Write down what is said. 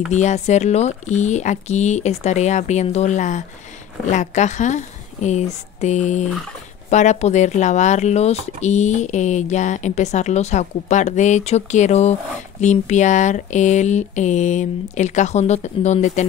Decidí hacerlo y aquí estaré abriendo la caja para poder lavarlos y ya empezarlos a ocupar. De hecho, quiero limpiar el cajón donde tenemos.